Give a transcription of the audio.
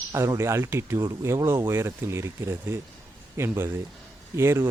அதனுடைய அல்டிடியூடு எவ்வளோ உயரத்தில் இருக்கிறது என்பது.